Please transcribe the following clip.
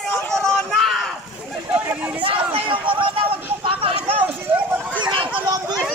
Yung corona! Nasa yung corona, huwag mo papagaw! Sino Columbus?